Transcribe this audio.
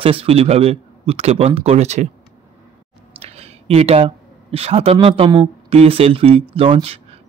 সাকসেসফুলিভাবে উৎক্ষেপণ করেছে। এটা 57তম PSLV launch.